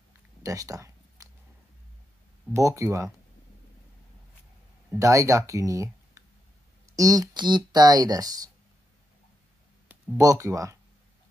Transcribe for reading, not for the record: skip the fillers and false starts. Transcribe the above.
でした。僕は大学に行きたいです。僕は。